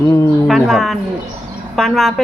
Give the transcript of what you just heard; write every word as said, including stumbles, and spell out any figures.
ม ฝัน นะครับ ว่าฝันว่าไป